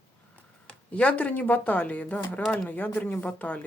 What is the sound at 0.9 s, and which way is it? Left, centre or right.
Speech, left.